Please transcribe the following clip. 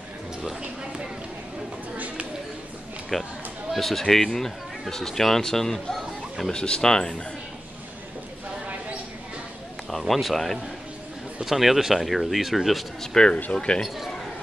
Got Mrs. Hayden, Mrs. Johnson, and Mrs. Stein on one side. What's on the other side here? These are just spares, okay.